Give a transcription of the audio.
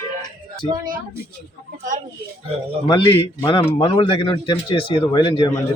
మళ్ళీ మనం మనోళ్ళ దగ్గర నుండి టెంప్ట్ చేసి ఏదో వైలెన్స్ చేయమని.